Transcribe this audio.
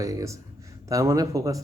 হয়ে গেছে। তার মানে ফোকাস।